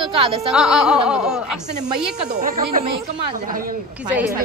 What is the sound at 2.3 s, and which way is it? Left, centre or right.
A woman's voice, right.